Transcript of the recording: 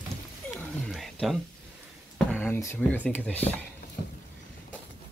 Done. And so what do you think of this?